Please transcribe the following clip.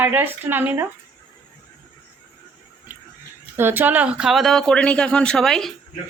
Fried রাইসটা নামিয়ে দাও। তো চলো খাওয়া দাওয়া করে নিক এখন সবাই।